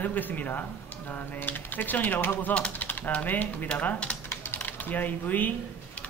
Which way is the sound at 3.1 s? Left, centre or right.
Left.